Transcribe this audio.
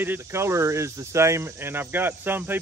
The color is the same, and I've got some people